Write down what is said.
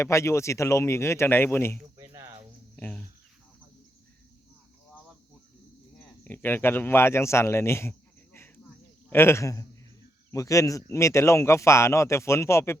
พายุสิถล่มอีกคือจั่งใดบุนี่ เออ ก็ว่าจั่งซั่นแหละนี่ เออ มื้อคืนมีแต่ลมกับฟ้าเนาะ แต่ฝนพอไป